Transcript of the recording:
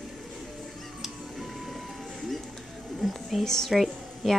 And face right, yeah.